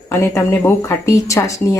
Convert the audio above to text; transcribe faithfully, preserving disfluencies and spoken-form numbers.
અને તમને બહુ ખાટી છાશની.